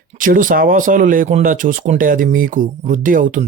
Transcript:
చెడు సావాసాలు లేకుండా చూసుకుంటే అది మీకు వృద్ధి అవుతుంది.